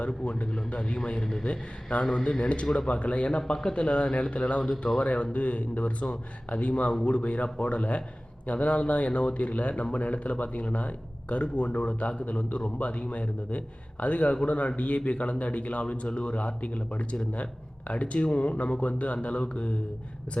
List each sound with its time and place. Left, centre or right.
0.0 s a man's voice: left
4.7 s a man's voice: centre
4.9 s a man's voice: left